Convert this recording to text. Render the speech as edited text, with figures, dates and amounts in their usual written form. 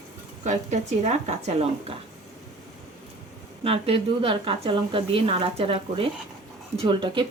কয়েকটা চেরা কাঁচা লঙ্কা। নারকেলের দুধ আর কাঁচা লঙ্কা দিয়ে নাড়াচাড়া করে ঝোলটাকে।